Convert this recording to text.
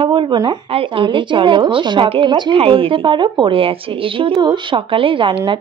বলবো না। আর এদিকে চলো সোনাকে এবার খাইয়ে বলতে পারো পড়ে আছে, শুধু সকালে রান্না।